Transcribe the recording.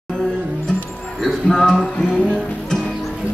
It's not here.